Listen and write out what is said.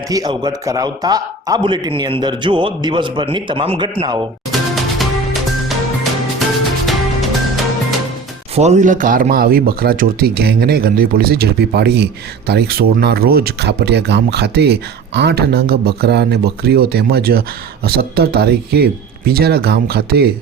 થી અવગત કરાવતા આ બુલેટિનની અંદર જુઓ દિવસભરની તમામ ઘટનાઓ. ફોર વ્હીલર કારમાં આવી બકરા ચોરતી ગેંગને ગણદેવી પોલીસે ઝડપી પાડી. તારીખ 16ના રોજ ખાપટિયા ગામ ખાતે 8 નંગ બકરા અને બકરીઓ તેમજ 17 તારીખે પિંજારા ગામ ખાતે.